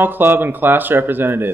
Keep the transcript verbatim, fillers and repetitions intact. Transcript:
Club and class representative.